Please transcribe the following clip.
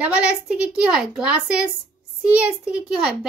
SS থেকে কি হয়? গ্লাসেস। CS থেকে কি হয়?